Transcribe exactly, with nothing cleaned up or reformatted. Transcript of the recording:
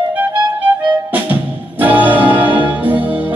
(no speech)